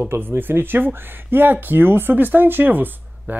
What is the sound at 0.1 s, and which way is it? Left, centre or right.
Speech, right.